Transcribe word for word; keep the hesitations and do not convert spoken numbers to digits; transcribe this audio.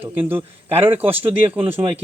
কিন্তু কারোর কষ্ট দিয়ে কোনো সময়।